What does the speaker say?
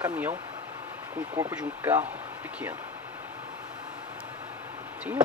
Caminhão com o corpo de um carro pequeno. Tinha.